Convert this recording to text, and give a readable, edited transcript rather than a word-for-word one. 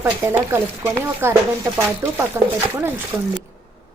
పట్టేలా కలుపుకొని ఒక అరగంట పాటు పక్కన పెట్టుకొని ఉంచుకోండి.